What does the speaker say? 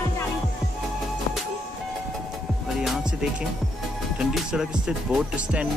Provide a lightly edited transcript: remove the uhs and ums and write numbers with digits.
और यहाँ से देखें ठंडी सड़क स्थित बोट स्टैंड।